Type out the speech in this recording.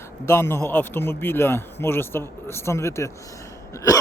Даного автомобіля може становити.